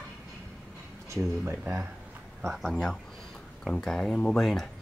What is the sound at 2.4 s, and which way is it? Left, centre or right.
Speech, centre.